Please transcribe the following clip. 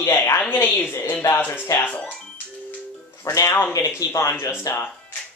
Day. I'm gonna use it in Bowser's Castle. For now, I'm gonna keep on just,